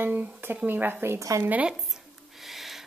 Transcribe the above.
Took me roughly 10 minutes.